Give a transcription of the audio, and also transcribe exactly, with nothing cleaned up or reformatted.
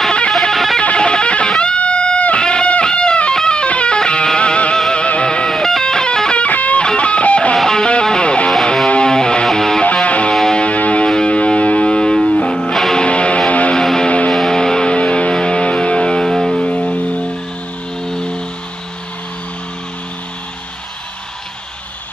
(no speech)